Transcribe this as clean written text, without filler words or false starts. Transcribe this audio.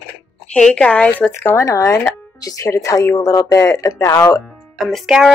Hey guys, what's going on? Just here to tell you a little bit about a mascara.